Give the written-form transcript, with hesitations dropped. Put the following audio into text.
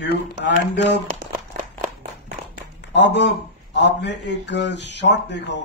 And अब आपने एक शॉट देखा।